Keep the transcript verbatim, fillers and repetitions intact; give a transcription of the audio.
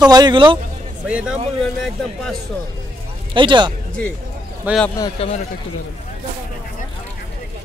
তো ভাই এগুলো? ভাই দাম বলবেন একদম পাঁচশো। এইটা? জি। ভাই আপনার ক্যামেরাটা একটু ধরেন।